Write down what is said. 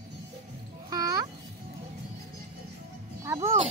হ্যাঁ বাবু।